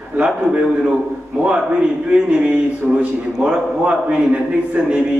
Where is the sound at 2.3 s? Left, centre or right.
Centre.